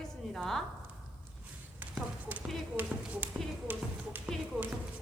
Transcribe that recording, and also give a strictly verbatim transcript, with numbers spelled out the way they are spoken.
하겠습니다. 접고 피고 접고 피고 접고 피고 접고.